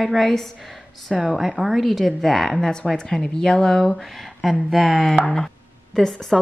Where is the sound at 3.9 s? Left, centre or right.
Centre.